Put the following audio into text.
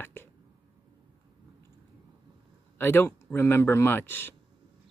I don't remember much.